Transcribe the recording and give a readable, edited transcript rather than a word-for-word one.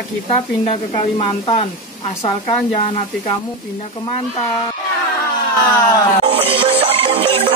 Kita pindah ke Kalimantan, asalkan jangan hati kamu pindah ke mantan.